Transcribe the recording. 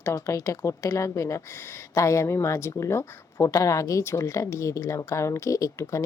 তরকারিটা করতে লাগবে না, তাই আমি মাছগুলো ফোটার আগেই ঝোলটা দিয়ে দিলাম, কারণ কি একটুখানি।